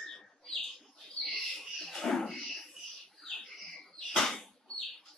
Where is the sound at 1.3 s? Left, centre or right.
Centre.